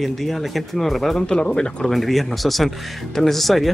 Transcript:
Hoy en día la gente no repara tanto la ropa y las cordonerías no se hacen tan necesarias.